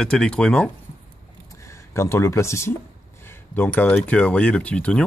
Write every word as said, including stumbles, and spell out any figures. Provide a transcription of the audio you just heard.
Cet électroaimant, quand on le place ici, donc avec, vous voyez, le petit bitonion.